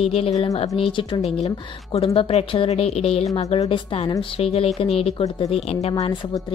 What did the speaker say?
സീരിയലുകളും അഭിനയിച്ചിട്ടുണ്ടെങ്കിലും കുടുംബ പ്രേക്ഷകരുടെ ഇടയിൽ മകളുടെ സ്ഥാനം ശ്രീകലയ്ക്ക് നേടിക്കൊടുത്തത് എന്റെ മാനസപുത്രി.